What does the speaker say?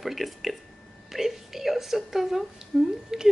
Porque es que es precioso todo.